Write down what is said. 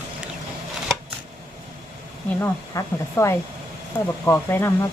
นี่เนาะ ผักมันก็ซอยบักกอกใส่นำเนาะ